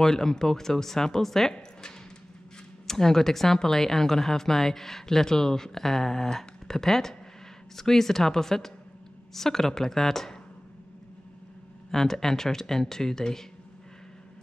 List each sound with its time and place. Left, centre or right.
0.0 s speech: centre
2.9 s speech: centre
11.9 s speech: centre